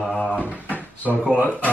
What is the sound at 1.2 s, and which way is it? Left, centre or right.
Speech, right.